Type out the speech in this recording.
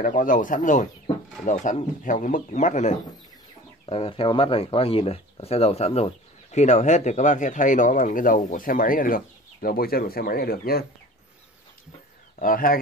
Nó có dầu sẵn rồi, dầu sẵn theo cái mức mắt này này, theo mắt này các bác nhìn này, nó sẽ dầu sẵn rồi. Khi nào hết thì các bác sẽ thay nó bằng cái dầu của xe máy là được, dầu bôi trơn của xe máy là được nhé. Hai.